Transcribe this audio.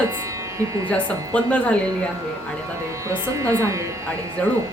ही पूजा संपन्न झालेली आहे आणि आता देव प्रसन्न झाले आणि जणू.